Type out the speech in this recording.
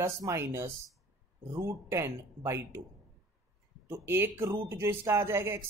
Plus minus √10 by 2। तो एक root जो इसका आ जाएगा x।